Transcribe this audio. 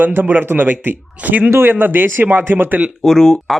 ബന്ധം പുലർത്തുന്ന വ്യക്തി. ഹിന്ദു എന്ന ദേശീയ മാധ്യമത്തിൽ ഒരു